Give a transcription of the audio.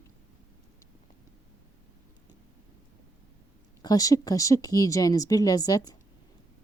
Kaşık kaşık yiyeceğiniz bir lezzet.